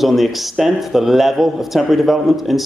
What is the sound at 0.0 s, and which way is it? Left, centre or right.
A man's voice, centre.